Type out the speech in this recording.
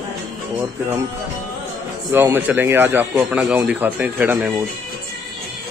और फिर हम गांव में चलेंगे। आज आपको अपना गांव दिखाते हैं, खेड़ा महमूद।